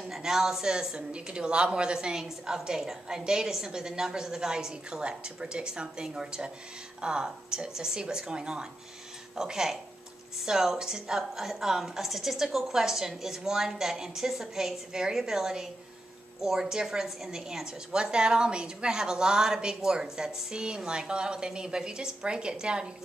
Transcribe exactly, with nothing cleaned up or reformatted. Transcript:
Analysis, and you can do a lot more other things of data. And data is simply the numbers of the values you collect to predict something or to, uh, to, to see what's going on. Okay, so uh, um, a statistical question is one that anticipates variability or difference in the answers. What that all means, we're gonna have a lot of big words that seem like, oh, I don't know what they mean, but if you just break it down, you can